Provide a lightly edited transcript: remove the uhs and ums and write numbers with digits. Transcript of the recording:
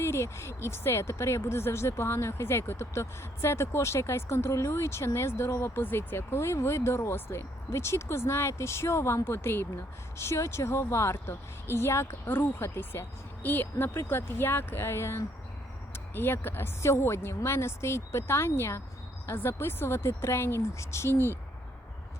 І все, тепер я буду завжди поганою хазяйкою. Тобто це також якась контролююча, нездорова позиція. Коли ви дорослі, ви чітко знаєте, що вам потрібно, що чого варто і як рухатися. І, наприклад, як сьогодні в мене стоїть питання записувати тренінг чи ні.